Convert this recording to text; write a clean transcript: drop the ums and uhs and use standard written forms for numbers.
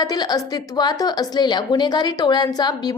अस्तित्वात असलेल्या गुन्हेगारी टोळ्यांचा.